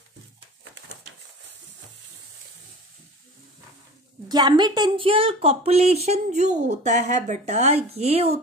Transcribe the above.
गैमेटेंजियल copulation जो होता है बेटा, ये होता